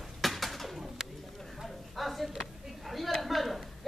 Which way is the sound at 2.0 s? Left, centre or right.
Centre.